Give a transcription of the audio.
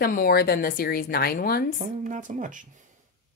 Them more than the Series 9 ones? Not so much.